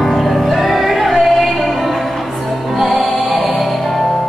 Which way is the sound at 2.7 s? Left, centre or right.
Centre.